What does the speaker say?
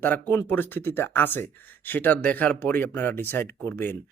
তারা কোন পরিস্থিতিতে আছে সেটা দেখার পরেই আপনারা ডিসাইড করবেন।